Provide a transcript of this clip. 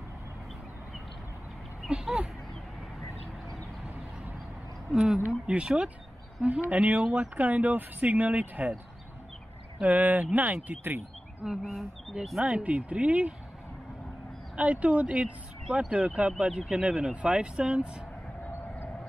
You shoot? And you know what kind of signal it had? 93. 93. I thought it's buttercup, but you can never know. 5 cents.